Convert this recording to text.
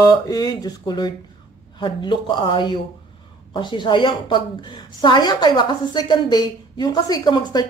Diyos ko Lord, hadlok kaayo. Kasi sayang, pag sayang kay ba kasi second day, yung kasi ka mag-start.